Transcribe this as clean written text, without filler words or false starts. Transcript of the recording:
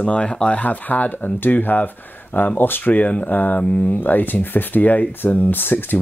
And I have had and do have Austrian 1858 and 61.